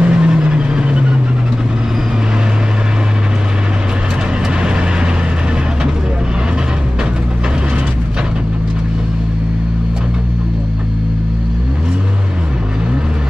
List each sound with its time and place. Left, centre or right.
0.0 s vehicle: right
4.6 s vehicle: right